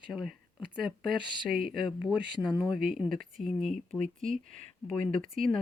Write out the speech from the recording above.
Оце перший борщ на новій індукційній плиті, бо індукційна.